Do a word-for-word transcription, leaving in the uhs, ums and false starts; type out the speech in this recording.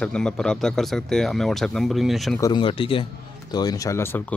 Number पर राब्ता कर सकते हैं। मैं व्हाट्सएप नंबर भी मेंशन करूँगा, ठीक है। तो इंशाअल्लाह सबको।